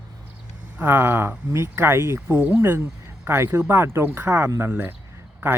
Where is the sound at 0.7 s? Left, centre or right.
Right.